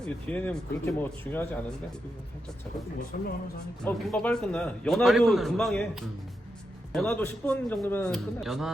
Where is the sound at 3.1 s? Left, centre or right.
Left.